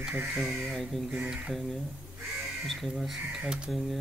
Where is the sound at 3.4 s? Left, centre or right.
Centre.